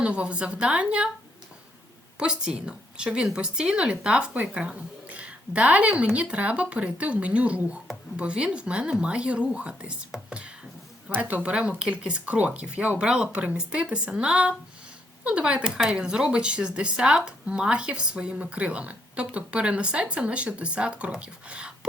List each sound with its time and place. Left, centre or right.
0.0 s speech: centre
2.1 s speech: centre